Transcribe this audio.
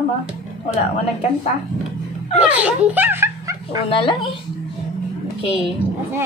Wala, wala nagkanta. Una lang eh. Okay.